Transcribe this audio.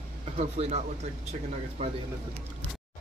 Hopefully not look like chicken nuggets by the end of it.